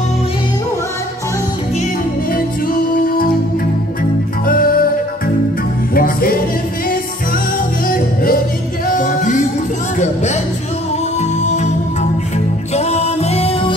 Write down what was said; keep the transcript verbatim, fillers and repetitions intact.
What you're getting into. Rock it. If it's all good, baby girl, Rock easy. Step back. You. Come.